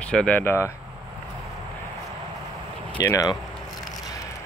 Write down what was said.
So that, you know,